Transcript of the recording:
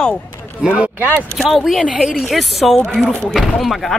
Guys, you all, we in Haiti. It's so beautiful here. Oh my God.